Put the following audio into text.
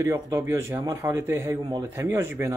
Ya qutabiya ji heman halê te hey û malê temiya jî bêne.